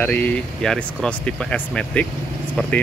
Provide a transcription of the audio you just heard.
Dari Yaris Cross tipe S Matic seperti.